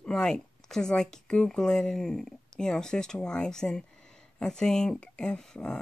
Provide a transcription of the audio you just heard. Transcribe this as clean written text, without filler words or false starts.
Like, because like Google it and, you know, Sister Wives, and I think if